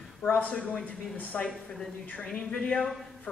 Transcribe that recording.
We're also going to be the site for the new training video for